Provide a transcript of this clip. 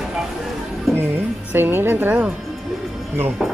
6.000 entre dos. No.